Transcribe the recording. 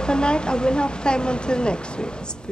Tonight, I will have time until next week.